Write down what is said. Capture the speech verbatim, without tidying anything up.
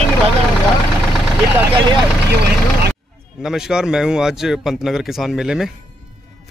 नमस्कार, मैं हूं आज पंतनगर किसान मेले में।